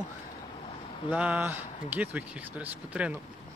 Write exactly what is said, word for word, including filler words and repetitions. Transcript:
La Gatwick Express cu trenul.